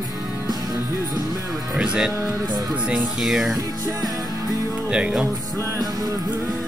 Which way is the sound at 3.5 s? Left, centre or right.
Right.